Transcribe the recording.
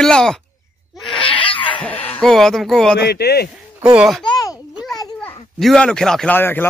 लाओ। को हो तुम, को हो तुम? बेटे। को हो? जुआ लो, खिलाओ, खिलाओ यार, खिलाओ।